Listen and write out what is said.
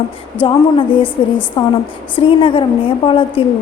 ஜாம்புநதேஸ்வரி ஸ்தானம். ஸ்ரீநகரம் நேபாளத்தில்.